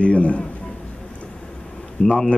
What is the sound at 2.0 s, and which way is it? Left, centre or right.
Speech, left.